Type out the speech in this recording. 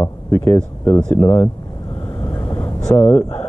Who cares? Better than sitting at home. So